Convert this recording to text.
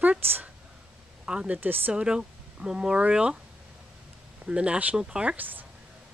On the DeSoto Memorial from the National Parks.